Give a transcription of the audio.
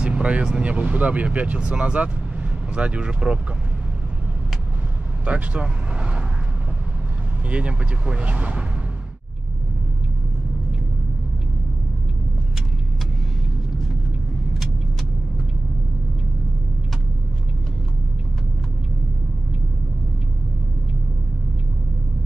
Если проезда не был, куда бы я пячился назад, сзади уже пробка. Так что едем потихонечку.